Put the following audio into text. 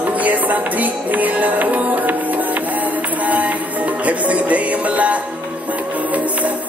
Yes, I'm deeply in love. Every single day I'm alive.